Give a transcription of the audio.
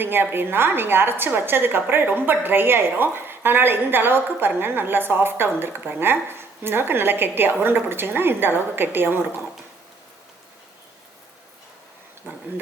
அப்படின்னா நீங்கள் அரைச்சி வச்சதுக்கப்புறம் ரொம்ப ட்ரை ஆயிரும். அதனால் இந்த அளவுக்கு பாருங்கள், நல்லா சாஃப்டாக வந்திருக்கு பாருங்கள். இந்த அளவுக்கு நல்லா கெட்டியாக உருண்டை பிடிச்சிங்கன்னா இந்த அளவுக்கு கெட்டியாகவும் இருக்கணும். இந்த